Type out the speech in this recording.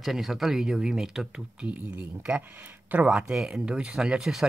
Sotto al video vi metto tutti i link. Trovate dove ci sono gli accessori.